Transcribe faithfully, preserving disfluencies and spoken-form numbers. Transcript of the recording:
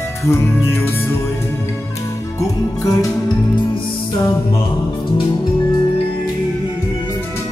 Thương nhiều rồi cũng cách xa mà thôi.